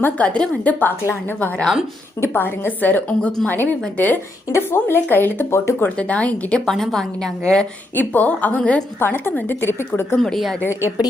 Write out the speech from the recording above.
கதிரை வந்து பார்க்கலான்னு வரான். இங்கே பாருங்க சார், உங்கள் மனைவி வந்து இந்த ஃபோமில் கையெழுத்து போட்டு கொடுத்து தான் என்கிட்ட பணம் வாங்கினாங்க. இப்போ அவங்க பணத்தை வந்து திருப்பி கொடுக்க முடியாது. எப்படி?